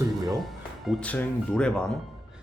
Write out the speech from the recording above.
이고요. 5층 노래방.